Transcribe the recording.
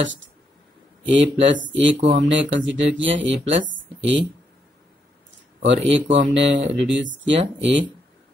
First a plus ए को हमने consider किया ए प्लस ए और ए को हमने रिड्यूस किया ए।